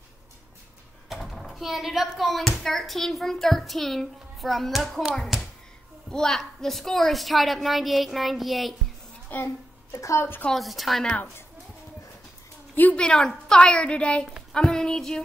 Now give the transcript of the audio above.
He ended up going 13 from 13 from the corner. The score is tied up 98-98, and the coach calls a timeout. You've been on fire today. I'm going to need you.